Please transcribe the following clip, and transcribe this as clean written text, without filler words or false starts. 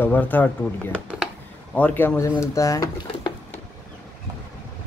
Cover था, टूट गया। और क्या मुझे मिलता है?